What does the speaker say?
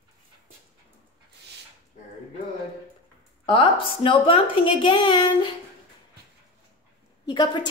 Very good. Oops, no bumping again. You got